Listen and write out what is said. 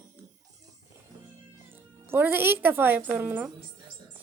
Bu arada ilk defa yapıyorum bunu.